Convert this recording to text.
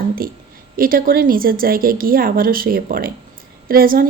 শান্তি। এটা করে নিজের জায়গায় গিয়ে আবারও শুয়ে পড়ে। রেজওয়ান।